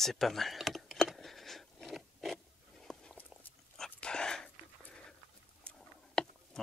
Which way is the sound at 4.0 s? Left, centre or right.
Centre.